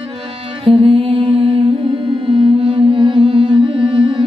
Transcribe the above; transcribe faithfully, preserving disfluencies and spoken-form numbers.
रे।